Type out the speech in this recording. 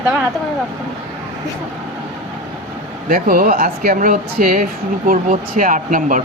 আমার হাতে মানে রক্ত। দেখো, আজকে আমরা হচ্ছে শুরু করব হচ্ছে 8 নাম্বার।